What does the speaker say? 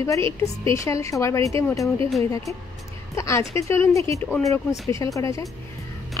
রবিবারে একটু স্পেশাল সবার বাড়িতে মোটামুটি হয়ে থাকে। তো আজকে চলুন দেখি একটু অন্যরকম স্পেশাল করা যায়।